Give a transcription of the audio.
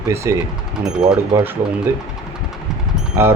చెప్పేసి మనకు వాడుక భాషలో ఉంది. ఆ.